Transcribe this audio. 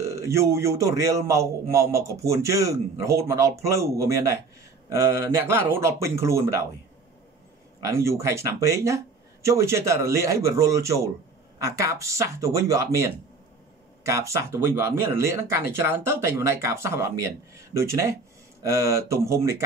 យូរយូរទៅរៀលមកកពួនជើង រហូតមកដល់ផ្លូវក៏មានដែរ អ្នកខ្លះរហូតដល់ពេញខ្លួនបណ្ដោយ អានឹងយូរខែឆ្នាំពេកណា។ ចុះវាចេះតែរលាកហើយវារុលចូល អាការផ្សះទៅវិញវាអត់មាន ការផ្សះទៅវិញវាអត់មាន រលាកហ្នឹងកាន់តែច្រើនទៅ តែចំណែកការផ្សះវាអត់មាន។ ដូច្នេះទំហំនៃ